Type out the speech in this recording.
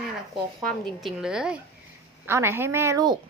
แม่ละกลัวคว่ำจริง ๆ เลย เอาไหนให้แม่ลูก